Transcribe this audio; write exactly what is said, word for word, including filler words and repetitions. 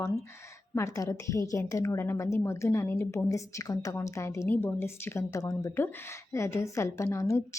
ಮಾಡ್ತಾ ಇರೋದು ಹೇಗೆ ಅಂತ ನೋಡೋಣ ಬನ್ನಿ. ಮೊದಲು ನಾನಿಲ್ಲಿ ಬೋನ್ಲೆಸ್ ಚಿಕನ್ ತೊಗೊಳ್ತಾ ಇದ್ದೀನಿ. ಬೋನ್ಲೆಸ್ ಚಿಕನ್ ತೊಗೊಂಡ್ಬಿಟ್ಟು ಅದು ಸ್ವಲ್ಪ ನಾನು.